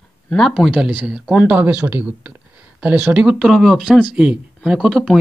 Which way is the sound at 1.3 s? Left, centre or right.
Right.